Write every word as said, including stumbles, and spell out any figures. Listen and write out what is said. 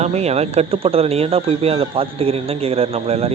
எல்லாமே எனக்கு கட்டுப்பட்டதில் நீ ஏன்டா போய் போய் அதை பார்த்துட்டு இருக்கிறீன்னு தான் கேட்குறாரு நம்மள எல்லாரையும்.